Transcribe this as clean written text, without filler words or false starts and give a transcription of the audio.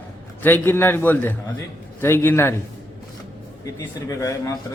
જય ગિરનારી બોલ દે. हाँ जी। જય ગિરનારી. ये 30 रुपए का है मात्र।